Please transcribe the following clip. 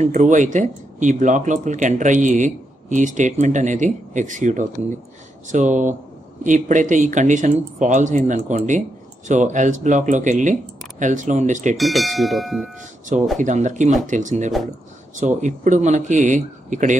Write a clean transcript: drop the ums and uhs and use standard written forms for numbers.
True అయితే ఈ black లోపలికి ఎంటర్ అయ్యి ఈ స్టేట్మెంట్ అనేది ఎగ్జిక్యూట్ అవుతుంది. సో ఎప్పుడైతే ఈ కండిషన్ ఫాల్స్ అయిందనుకోండి, సో ఎల్స్ బ్లాక్లోకి వెళ్ళి ఎల్స్లో ఉండే స్టేట్మెంట్ ఎగ్జిక్యూట్ అవుతుంది. సో ఇది అందరికీ మనకు తెలిసిందే రూల్. సో ఇప్పుడు మనకి ఇక్కడ